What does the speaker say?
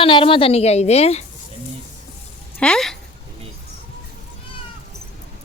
நேரமாக தண்ணி காயுது. ஆ.